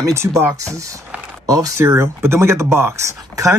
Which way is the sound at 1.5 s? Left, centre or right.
Right.